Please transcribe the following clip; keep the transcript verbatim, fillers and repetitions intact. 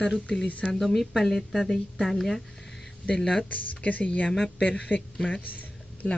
Estar utilizando mi paleta de Italia de Lutz que se llama Perfect Match. La